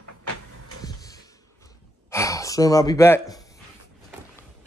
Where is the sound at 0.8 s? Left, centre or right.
Centre.